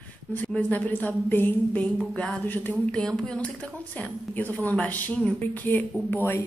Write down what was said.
Não sei, meu Snap ele tá bem, bem bugado, já tem um tempo e eu não sei o que tá acontecendo. E eu tô falando baixinho porque o boy